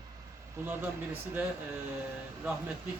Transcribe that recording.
Bunlardan birisi de rahmetli.